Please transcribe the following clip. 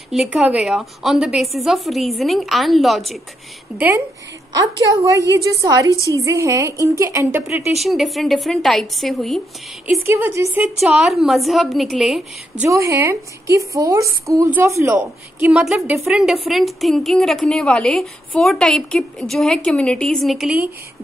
लिखा गया on the basis of reasoning and logic. Then अब क्या हुआ, ये जो सारी चीजें हैं इनके interpretation different different type से हुई। इसकी वजह से चार मजहब निकले जो हैं कि 4 schools of law, कि मतलब different different thinking रखने वाले 4 टाइप के जो है कम्युनिटीज निकली।